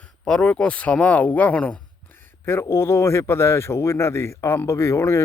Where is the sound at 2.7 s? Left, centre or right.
Left.